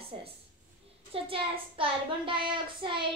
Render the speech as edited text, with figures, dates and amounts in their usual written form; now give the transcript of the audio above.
Such as carbon dioxide.